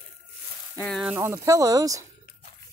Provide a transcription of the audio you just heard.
And on the pillows,